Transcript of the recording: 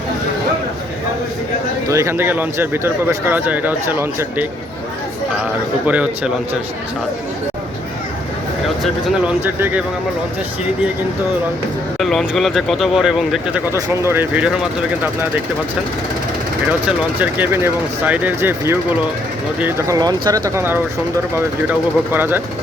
তো এখান থেকে লঞ্চের ভিতর প্রবেশ করা যায়। এটা হচ্ছে লঞ্চের ডেক, আর উপরে হচ্ছে লঞ্চের ছাদ। এটা হচ্ছে পিছনে লঞ্চের ডেক এবং আমরা লঞ্চের সিঁড়ি দিয়ে কিন্তু লঞ্চগুলো যে কত বড় এবং দেখতে যে কত সুন্দর এই ভিডিওর মাধ্যমে কিন্তু আপনারা দেখতে পাচ্ছেন। এটা হচ্ছে লঞ্চের কেবিন এবং সাইডের যে ভিউগুলো, নদী যখন লঞ্চ ছাড়ে তখন আরও সুন্দরভাবে ভিউটা উপভোগ করা যায়।